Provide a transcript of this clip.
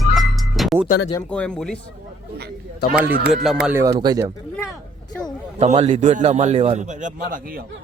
હું તને જેમ કહું એમ બોલીશ. તમારે લીધું એટલે અમારે લેવાનું, કહી દે એમ. શું? તમારે લીધું એટલે અમારે લેવાનું.